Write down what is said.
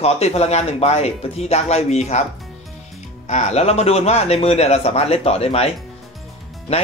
ขอติดพลังงาน1ใบไปที่ดาร์กไลวีครับ แล้วเรามาดูกันว่าในมือเนี่ยเราสามารถเล่นต่อได้ไหม ใน